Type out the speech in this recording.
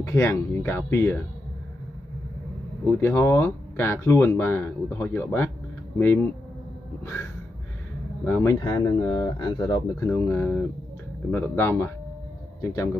ខាំងយើងការពារឧទាហរណ៍ការខ្លួនបាទឧទាហរណ៍ជាល្បះមេបាទមិញថានឹងអានសរុបនៅក្នុងកម្រិតឧត្តមបាទយើងចាំ។